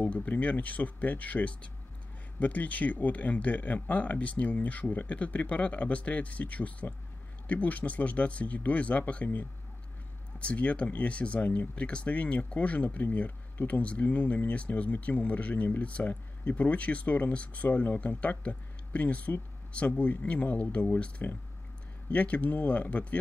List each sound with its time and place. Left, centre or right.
0.0 s speech: left